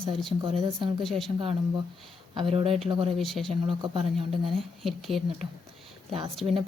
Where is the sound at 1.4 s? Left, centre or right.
Centre.